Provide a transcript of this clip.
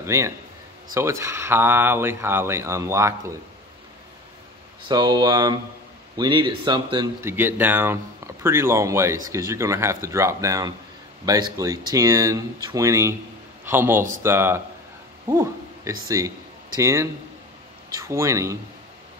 Vent. So it's highly, highly unlikely. So we needed something to get down a pretty long ways, because you're going to have to drop down basically 10, 20, almost, let's see, 10, 20,